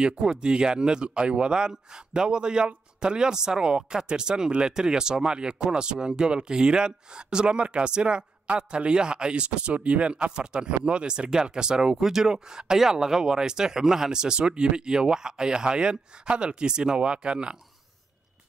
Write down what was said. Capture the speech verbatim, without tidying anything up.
Iyo kuwa deegaanadu ay wadaan. Daawadayaal, taliyaal sare oo ka tirsan milatariga Soomaaliya kuna sugan gobolka Hiiraan, islamarkaasina ah taliyaha ay isku soo dhiibeen afartan xubnood ee sargaalka sare uu ku jiro, ayaa laga waraystay xubnahan isa soo dhiibay iyo waxa ay ahaayeen. Hadalkiisina waa kana.